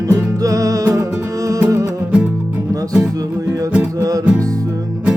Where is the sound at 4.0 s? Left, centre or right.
Right.